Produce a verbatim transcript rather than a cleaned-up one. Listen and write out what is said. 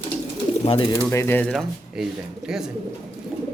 মাদির উঠাই দিয়ে দিলাম, এই যে দেখেন, ঠিক আছে।